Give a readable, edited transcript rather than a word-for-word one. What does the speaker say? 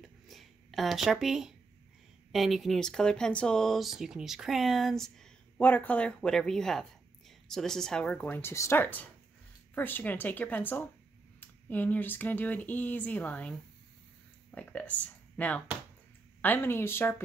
Sharpie, and you can use color pencils, you can use crayons, watercolor, whatever you have. So this is how we're going to start. First, you're going to take your pencil and you're just going to do an easy line like this. Now, I'm going to use Sharpie.